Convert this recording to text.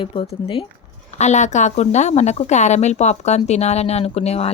అయిపోతుంది. అలా కాకుండా మనకు క్యారమిల్ పాప్కార్న్ తినాలని అనుకునే.